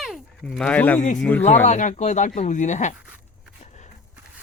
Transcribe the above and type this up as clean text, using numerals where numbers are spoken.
না, এলা জমি দেখছি, লারা মূর্খ মানুষ। কাক কয় তাক তো বুঝি না।